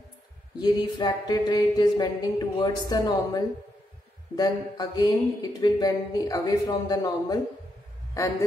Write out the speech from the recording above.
ये refracted ray, it is bending towards the normal, then again it will bend away from the normal, and